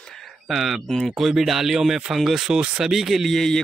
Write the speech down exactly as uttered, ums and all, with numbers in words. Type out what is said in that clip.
आ, कोई भी डालियों में फंगस हो, सभी के लिए ये।